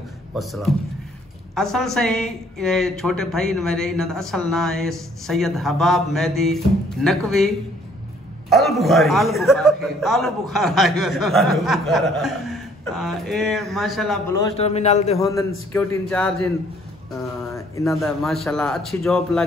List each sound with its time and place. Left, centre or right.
0.3 s a man's voice: centre
14.4 s a man's voice: centre
15.1 s a man's voice: centre
17.7 s a man's voice: centre